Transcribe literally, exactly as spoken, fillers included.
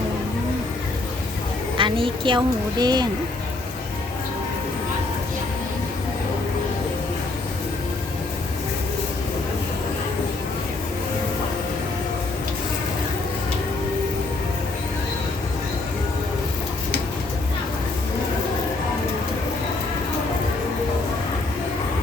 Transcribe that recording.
อันนี้เกี๊ยวหมูเด้ง